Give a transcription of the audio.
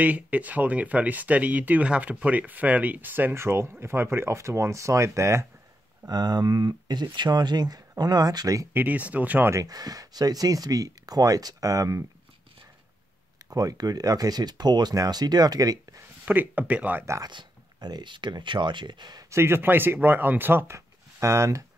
It's holding it fairly steady. You do have to put it fairly central. If I put it off to one side there, is it charging? Oh no, actually, it is still charging. So it seems to be quite good. Okay, so it's paused now. So you do have to get it, put it a bit like that, and it's going to charge it. So you just place it right on top, and